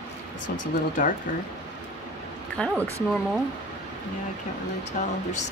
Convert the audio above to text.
This one's a little darker. Kind of looks normal. Yeah, I can't really tell. There's